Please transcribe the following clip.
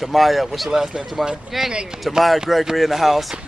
Tamaya, what's your last name, Tamaya? Gregory. Tamaya Gregory in the house.